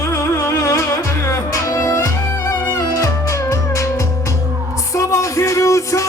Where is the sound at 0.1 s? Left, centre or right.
Left.